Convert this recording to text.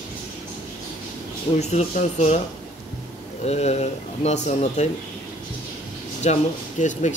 Uyuşturduktan sonra nasıl anlatayım? Camı kesmek.